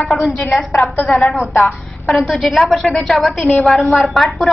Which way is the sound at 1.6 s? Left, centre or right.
Centre.